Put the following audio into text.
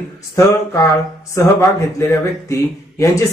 स्थळ, काळ, सहभाग घेतलेल्या व्यक्ती यांची.